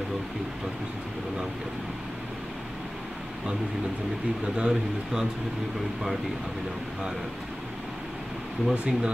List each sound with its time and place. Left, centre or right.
4.6 s a man's voice: centre
8.7 s speech: right